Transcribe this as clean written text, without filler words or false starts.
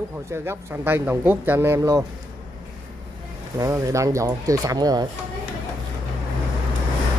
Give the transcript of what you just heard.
Hồ sơ gốc sang tên toàn quốc cho anh em luôn. Đó, thì đang dọn chưa xong các bạn.